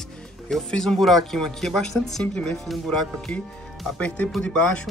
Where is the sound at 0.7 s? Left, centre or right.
Centre.